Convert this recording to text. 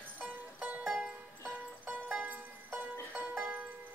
(no speech)